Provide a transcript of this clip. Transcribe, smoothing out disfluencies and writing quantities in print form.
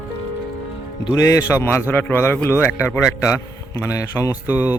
দূরে সব মাছ ধরা ট্রলারগুলো একটার পর একটা, মানে সমস্ত